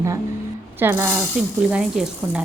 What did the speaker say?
చాలా సింపుల్గానే చేసుకున్నాను.